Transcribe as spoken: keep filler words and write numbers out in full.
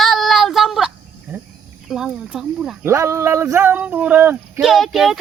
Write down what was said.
লাল লাল জাম্বুরা, লাল লাল জাম্বুরা, লাল লাল জাম্বুরা। কে কে।